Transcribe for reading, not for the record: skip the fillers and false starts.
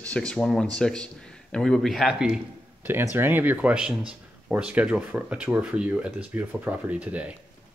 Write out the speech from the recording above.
6116, and we will be happy to answer any of your questions or schedule for a tour for you at this beautiful property today.